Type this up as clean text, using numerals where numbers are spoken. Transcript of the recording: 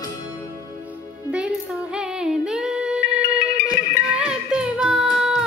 दिल तो है दिल, दिल का एतबार।